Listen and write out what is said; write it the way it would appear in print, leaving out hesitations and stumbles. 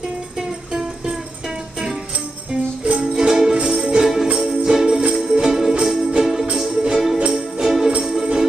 (no speech)